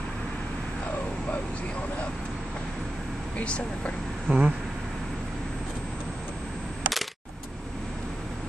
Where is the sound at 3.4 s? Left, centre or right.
Left.